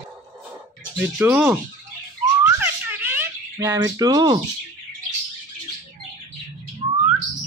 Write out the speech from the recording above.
Mittu, Miya Mittu.